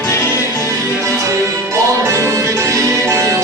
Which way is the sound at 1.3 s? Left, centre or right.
Right.